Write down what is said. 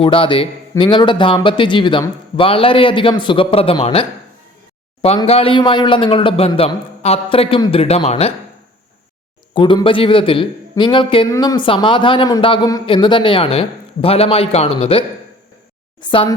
കൂടാതെ നിങ്ങളുടെ ദാമ്പത്യ ജീവിതം വളരെയധികം സുഖപ്രദമാണ്. പങ്കാളിയുമായുള്ള നിങ്ങളുടെ ബന്ധം അത്രയ്ക്കും ദൃഢമാണ്. കുടുംബജീവിതത്തിൽ നിങ്ങൾക്കെന്നും സമാധാനമുണ്ടാകും എന്ന് തന്നെയാണ് ഫലമായി കാണുന്നത്.